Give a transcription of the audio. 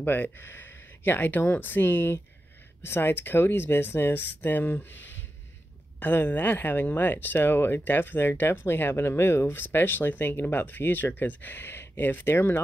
But yeah, I don't see, besides Kody's business, them other than that having much. So they're definitely having a move, especially thinking about the future, because if they're